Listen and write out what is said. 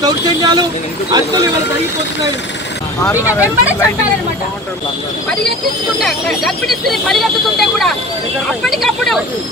దౌర్జన్యాలు, హత్యలు ఇవాళ జరిగిపోతున్నాయి. వెంబడే చంపారనమాట. పరిగెత్తించుకుంటా గర్భిణీ స్త్రీ పరిగెత్తుతుంటే కూడా అప్పటికప్పుడు.